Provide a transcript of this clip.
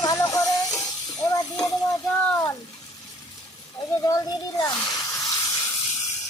ভালো করে। এবার দিয়ে দেবো জল। এই যে জল দিয়ে দিলাম।